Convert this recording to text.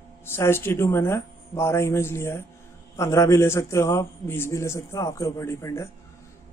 Size T2 मैंने 12 image लिया है, 15 भी ले सकते हो आप, 20 भी ले सकते हो, आपके ऊपर डिपेंड है।